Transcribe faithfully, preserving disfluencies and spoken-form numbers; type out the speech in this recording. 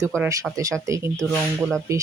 করার সাথে সাথেই কিন্তু রঙগুলা বেশ।